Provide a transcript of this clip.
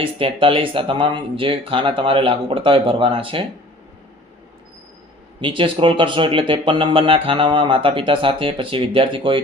43, આ તમામ જે ખાના તમારે લાગુ પડતા હોય ભરવાના છે. નીચે સ્ક્રોલ કરશો એટલે 53 નંબરના ખાનામાં માતા પિતા સાથે, પછી વિદ્યાર્થી કોઈ.